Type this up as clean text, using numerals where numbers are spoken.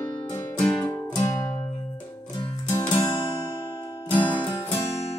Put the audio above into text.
(no speech)